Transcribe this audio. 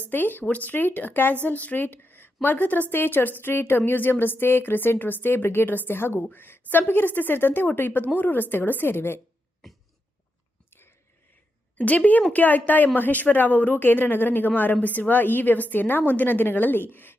ರಸ್ತೆ, wood street, castle street, ಮರ್ಗತ್ ರಸ್ತೆ, church street, museum ರಸ್ತೆ, ಕ್ರೆಸೆಂಟ್ ರಸ್ತೆ, ಬ್ರಿಗೇಡ್ ರಸ್ತೆ ಹಾಗೂ ಸಂಪಿಗೆ ರಸ್ತೆ ಸೇರಿದಂತೆ ಒಟ್ಟು 23 ರಸ್ತೆಗಳು ಸೇರಿವೆ. ಜಿಬಿಎ ಮುಖ್ಯ ಆಯುಕ್ತ ಎಂ ಮಹೇಶ್ವರ ರಾವ್ ಅವರು ಕೇಂದ್ರ ನಗರ ನಿಗಮ ಆರಂಭಿಸಿರುವ ಈ ವ್ಯವಸ್ಥೆಯನ್ನ ಮುಂದಿನ ದಿನಗಳಲ್ಲಿ